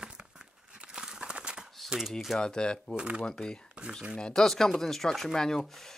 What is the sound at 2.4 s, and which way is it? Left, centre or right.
Speech, left.